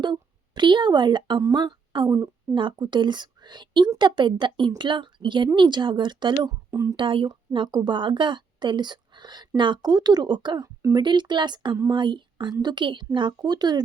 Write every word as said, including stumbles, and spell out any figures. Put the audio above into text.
ప్రియా వాళ్ళ అమ్మ, అవును నాకు తెలుసు, ఇంత పెద్ద ఇంట్లో ఎన్ని జాగ్రత్తలు ఉంటాయో నాకు బాగా తెలుసు. నా కూతురు ఒక మిడిల్ క్లాస్ అమ్మాయి, అందుకే నా కూతురు.